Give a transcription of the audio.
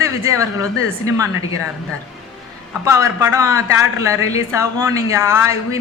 விஜய் அவர்கள் வந்து சினிமா நடிகராக இருந்தார். அப்போ அவர் படம் தேட்டரில் ரிலீஸ் ஆகும். நீங்கள் ஆய்.